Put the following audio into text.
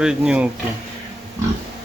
Днювки.